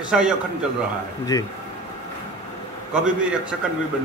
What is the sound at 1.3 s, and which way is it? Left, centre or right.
Speech, centre.